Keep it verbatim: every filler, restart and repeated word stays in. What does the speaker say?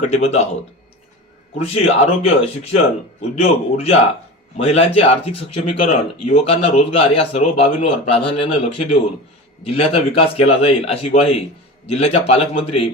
कटिबद्ध आहोत. कृषी, आरोग्य, शिक्षण, उद्योग, ऊर्जा, महिलांचे आर्थिक सक्षमीकरण, युवकांना रोजगार या सर्व बाबींवर प्राधान्यानं लक्ष देऊन जिल्ह्याचा विकास केला जाईल, अशी ग्वाही जिल्ह्याच्या पालकमंत्री.